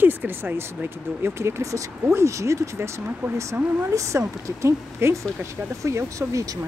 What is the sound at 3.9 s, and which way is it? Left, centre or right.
Speech, right.